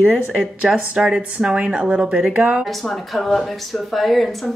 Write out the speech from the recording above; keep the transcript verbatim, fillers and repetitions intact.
This, it just started snowing a little bit ago. I just want to cuddle up next to a fire and some